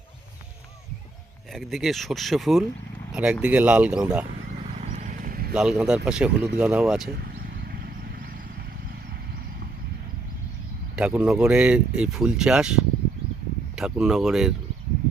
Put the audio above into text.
একদিকে সর্ষে ফুল আর একদিকে লাল গাঁদা। লাল গাঁদার পাশে হলুদ গাঁদাও আছে। ঠাকুরনগরে এই ফুল চাষ ঠাকুরনগরের।